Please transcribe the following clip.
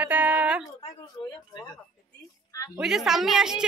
Tata. ওই যে সাম্মি আসছে।